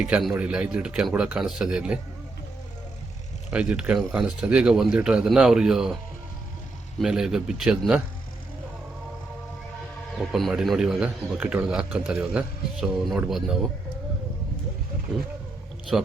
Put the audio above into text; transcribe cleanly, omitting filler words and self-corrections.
Can ನೋಡಿ ಇಲ್ಲಿ 5 litre can ಕೂಡ ಕಾಣಿಸ್ತದೆ. ಇಲ್ಲಿ 5 ಲೀಟ್ರ್ can ಕಾಣಿಸ್ತದೆ. ಈಗ 1 ಲೀಟ್ರ್ ಅದನ್ನು ಅವ್ರಿಗೆ ಮೇಲೆ ಈಗ ಬಿಚ್ಚಿ ಅದನ್ನ ಓಪನ್ ಮಾಡಿ ನೋಡಿ, ಇವಾಗ ಬಕೆಟ್ ಒಳಗೆ ಹಾಕ್ಕಂತಾರೆ ಇವಾಗ. ಸೊ ನೋಡ್ಬೋದು ನಾವು. ಸೊ.